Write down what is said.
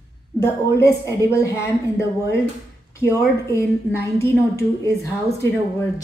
The oldest edible ham in the world, cured in 1902, is housed in a